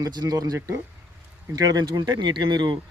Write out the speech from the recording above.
చింతూరం చెట్టు ఇంటికాడ పెంచుకుంటే నీట్గా మీరు.